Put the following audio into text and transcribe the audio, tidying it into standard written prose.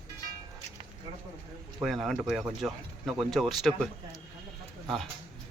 போய் நகண்டு போயா கொஞ்சம், இன்னும் கொஞ்சம் ஒரு ஸ்டெப்பு. ஆ.